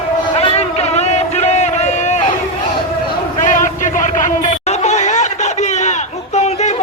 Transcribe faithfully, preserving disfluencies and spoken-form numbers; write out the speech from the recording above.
এই ইনকিলাব জিন্দাবাদ। এই আরজিকর কাণ্ডে। এক দাবি। মুখ্যমন্ত্রী।